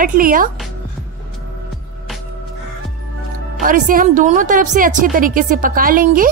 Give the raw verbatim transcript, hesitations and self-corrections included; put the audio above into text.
पलट लिया और इसे हम दोनों तरफ से अच्छे तरीके से पका लेंगे।